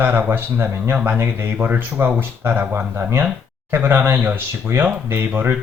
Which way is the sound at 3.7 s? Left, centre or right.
Right.